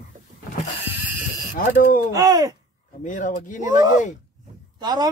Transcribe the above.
Aduh. Kamera begini lagi.